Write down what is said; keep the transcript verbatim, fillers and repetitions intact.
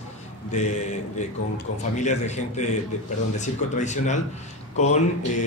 De, de, con, con familias de gente, de, perdón, de circo tradicional, con... Eh,